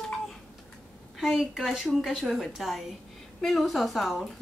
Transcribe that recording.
ให้กระชุ่มกระชวยหัวใจ ไม่รู้สาวๆ